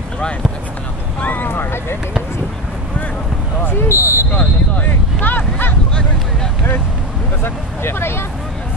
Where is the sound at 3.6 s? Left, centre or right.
Left.